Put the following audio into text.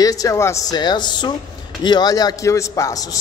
Este é o acesso e olha aqui o espaço.